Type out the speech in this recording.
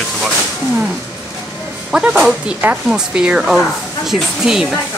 Good to watch. What about the atmosphere of his team?